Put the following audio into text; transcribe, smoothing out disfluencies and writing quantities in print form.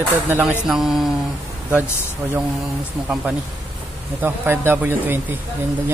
Prepared na langis ng Dodge o yung mismong company. Ito, 5W20. Yan.